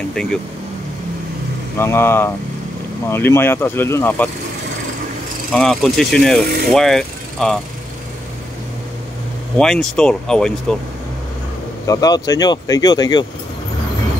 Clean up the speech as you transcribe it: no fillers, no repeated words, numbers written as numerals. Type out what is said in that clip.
Thank you. Mga lima yata sila doon, apat. Mga concessionaire, wine store. Wine store. Shout out sa inyo. Thank you, thank you.